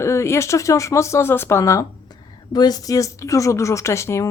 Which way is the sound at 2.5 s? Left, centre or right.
Left.